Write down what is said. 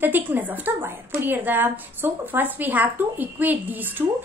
The thickness of the wire. புரியுறதா? So first we have to equate these two.